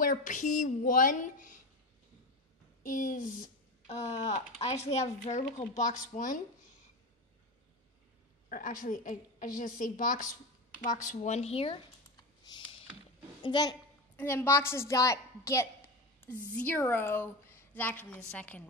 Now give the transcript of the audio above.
Where P1 is, I actually have a variable called box1, or actually I just say box 1 here, and then boxes dot get 0 is actually the second.